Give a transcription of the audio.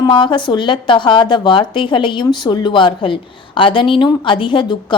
சொல்லத்தகாத வார்த்தைகளையும் சொல்லுவார்கள். அதனினும் அதிக துக்கம்.